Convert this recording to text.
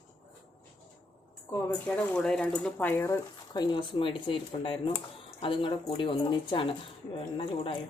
കോവയ്ക്കയുടെ കൂടെ രണ്ടുമൂന്ന് പയറ് കഴിഞ്ഞ ദിവസം മേടിച്ച് ഇരിപ്പുണ്ടായിരുന്നു. അതും കൂടെ കൂടി ഒന്നിച്ചാണ്. എണ്ണ ചൂടായോ?